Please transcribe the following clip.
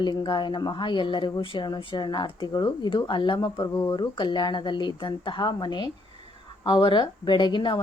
ಲಿಂಗಾಯ ನಮಃ. ಎಲ್ಲರಿಗೂ ಶರಣು ಶರಣಾರ್ಥಿಗಳು. ಇದು ಅಲ್ಲಮ ಪ್ರಭುವರು ಕಲ್ಯಾಣದಲ್ಲಿ ಇದ್ದಂತಹ ಮನೆ. ಅವರ ಬೆಡಗಿನ.